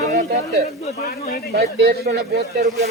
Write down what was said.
73, ભાઈ, 1372 રૂપિયા.